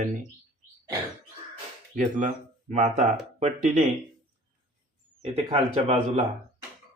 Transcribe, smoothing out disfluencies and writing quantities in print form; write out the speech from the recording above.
घेतलं. मग आता पट्टीने येथे खालच्या बाजूला.